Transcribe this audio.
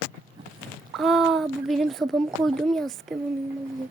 Aa, bu benim sopamı koyduğum yastık, hemen uyumalıyım.